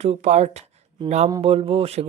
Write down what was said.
Two part নাম বলবো, সেগুলো।